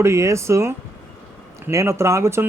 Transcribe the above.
యేసు, నేను త్రాగుచున్న.